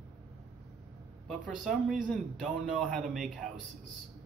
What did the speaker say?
But for some reason don't know how to make houses.